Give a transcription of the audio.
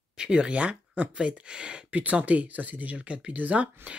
Plus rien, en fait. Plus de santé, ça c'est déjà le cas depuis 2 ans.